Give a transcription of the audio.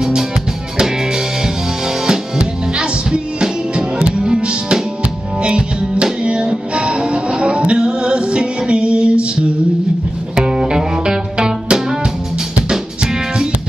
When I speak, you speak, and then nothing is heard.